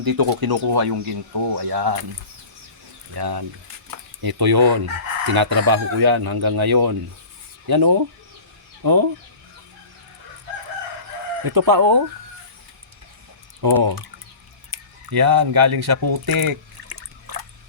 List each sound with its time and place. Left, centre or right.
0.0 s speech: right
3.2 s speech: right
11.4 s speech: right
13.6 s speech: right
14.7 s a sound: right